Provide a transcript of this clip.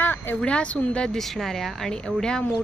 एवढ्या सुंदर दिसणाऱ्या आणि एवढ्या.